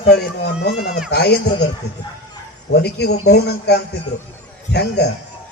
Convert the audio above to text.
ಏನೋ ಅನ್ನೋಂಗ ನಮ್ಮ ತಾಯಂದ್ರು ಬರ್ತಿದ್ರು. ಒನಕಿ ಒಬ್ಬವನಂಕ ಅಂತಿದ್ರು. ಹೆಂಗ?